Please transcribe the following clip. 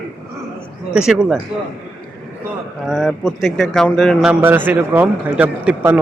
Teşekkürler. প্রত্যেকটা কাউন্টারের নাম্বার আছে এরকম, এটা 53।